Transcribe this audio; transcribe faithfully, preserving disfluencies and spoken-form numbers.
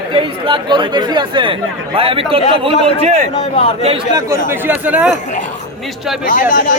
তেইশ লাখ গরু বেশি আছে ভাই, আমি তথ্য ভুল বলছি? তেইশ লাখ গরু বেশি আছে না? নিশ্চয় বেশি আছে।